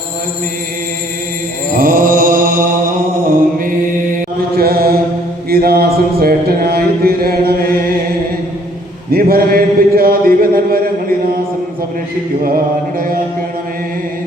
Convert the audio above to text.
ആമേൻ. ഈ ദാസൻ ശ്രേഷ്ഠനായി തീരണമേ. നീ ഭരമേൽപ്പിച്ച ദിവ്യ നൽവരങ്ങൾ ഈ ദാസൻ സംരക്ഷിക്കുവാനിടയാക്കണമേ.